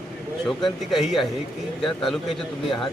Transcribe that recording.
शोकांतिका ही आहे की ज्या तालुक्याचे तुम्ही आहात.